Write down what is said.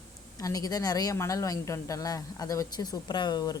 அன்றைக்கி தான் நிறைய மணல் வாங்கிட்டு வந்துட்டேன்ல, அதை வச்சு சூப்பராக ஒரு.